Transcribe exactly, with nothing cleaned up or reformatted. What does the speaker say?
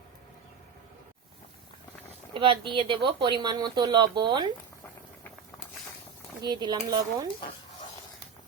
এবার দিয়ে দেব পরিমাণ মতো লবণ। দিয়ে দিলাম লবণ।